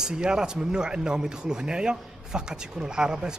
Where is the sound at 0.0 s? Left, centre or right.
Centre.